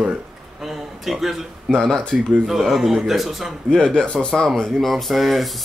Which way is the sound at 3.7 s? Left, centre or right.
Centre.